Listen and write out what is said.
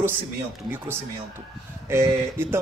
Microcimento. E